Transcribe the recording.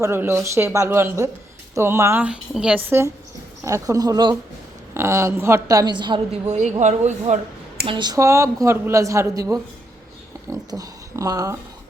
রইলো, সে বালু আনবে। তো মা গেছে, এখন হলো ঘরটা আমি ঝাড়ু দিব, এই ঘর ওই ঘর মানে সব ঘরগুলা ঝাড়ু দিব। তো মা।